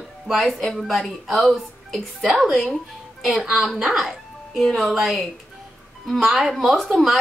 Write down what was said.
Why is everybody else excelling and I'm not? You know, like, most of my